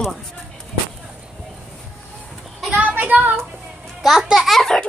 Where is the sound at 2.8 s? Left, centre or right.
Right.